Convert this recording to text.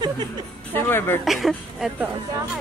Sino may birthday? Eto.